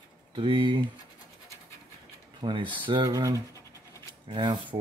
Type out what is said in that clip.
3, 27, and 4.